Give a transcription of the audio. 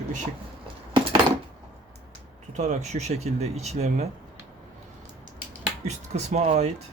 Işık tutarak şu şekilde içlerine üst kısma ait.